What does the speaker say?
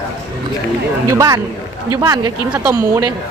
อยู่บ้านก็กินข้าวต้มหมูเด้